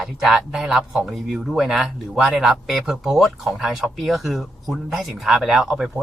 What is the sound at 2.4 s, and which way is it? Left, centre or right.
Speech, centre.